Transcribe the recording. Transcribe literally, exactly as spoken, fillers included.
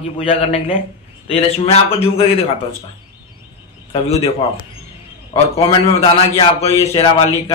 की पूजा करने के लिए। तो ये लक्ष्मी, मैं आपको जूम करके दिखाता हूँ इसका इसका व्यू देखो आप, और कमेंट में बताना कि आपको ये शेरा वाली का।